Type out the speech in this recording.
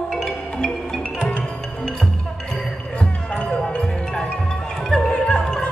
สร้างความเสียใจกับเรา เจ้าพี่กลับมา